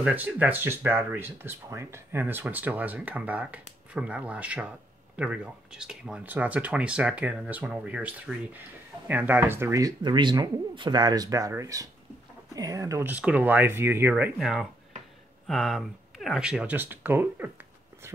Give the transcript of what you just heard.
That's just batteries at this point, and this one still hasn't come back from that last shot. There we go, it just came on. So that's a 20-second, and this one over here is 3, and that is the reason for that is batteries. And I'll just go to live view here right now. Actually, I'll just go through.